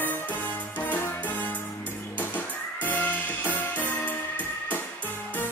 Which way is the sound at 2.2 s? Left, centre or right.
Left.